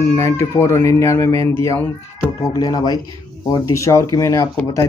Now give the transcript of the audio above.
94 और 99 मैंने दिया हूँ, तो ठोक लेना भाई। और दिशावर की मैंने आपको बताई।